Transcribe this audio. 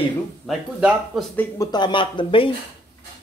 Viu? Mas cuidado, você tem que botar a máquina bem.